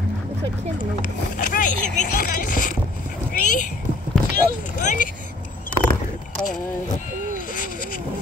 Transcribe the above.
Looks like cantaloupe. All right, here we go, guys. 3, 2, 1. Hold on.